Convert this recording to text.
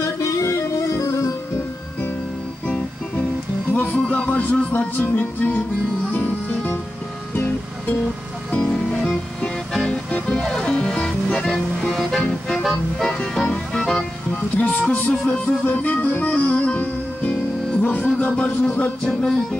Venin, vă fug, am ajuns la cimitir. Trist cu sufletul venin, vă fug, am ajuns la cimitir.